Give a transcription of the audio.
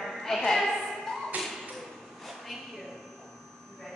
Okay. Thank you.